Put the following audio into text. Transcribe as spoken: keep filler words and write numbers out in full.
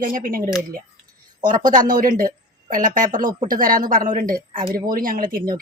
കഴിഞ്ഞാൽ പിന്നെ ഇങ്ങോട്ട് വരില്ല. ഉറപ്പ് തന്നവരുണ്ട്, വെള്ള പേപ്പറിൽ ഒപ്പിട്ട് തരാമെന്ന് പറഞ്ഞവരുണ്ട്. അവർ പോലും ഞങ്ങളെ തിരിഞ്ഞു.